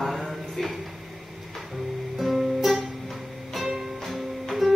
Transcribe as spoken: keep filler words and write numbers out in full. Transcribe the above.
Magnifique.